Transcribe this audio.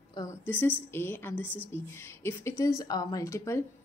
This is A and this is B. If it is a multiple,